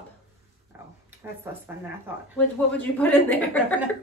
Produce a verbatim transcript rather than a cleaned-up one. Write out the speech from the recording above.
Oh, that's less fun than I thought. What, what would you put in there?